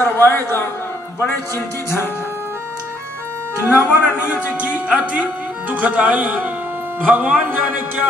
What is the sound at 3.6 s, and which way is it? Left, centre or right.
Speech, left.